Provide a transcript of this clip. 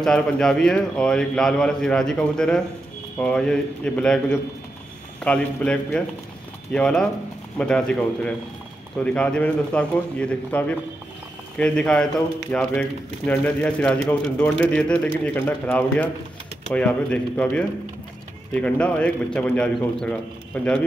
चार पंजाबी है और एक लाल वाला सिराजी कबूतर है और ये ब्लैक जो काली ब्लैक है ये वाला मद्रासी कबूतर है। तो दिखा दिया मैंने दोस्तों आपको। ये देखते तो आप ये केज दिखा देता हूँ। यहाँ पे इसने अंडा दिया, सिराजी कबूतर ने 2 अंडे दिए थे लेकिन एक अंडा ख़राब हो गया। और यहाँ पे देख सकते हो आप ये एक अंडा और एक बच्चा पंजाबी कबूतर का, पंजाबी।